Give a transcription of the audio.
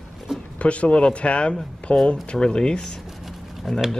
Push the little tab, pull to release, and then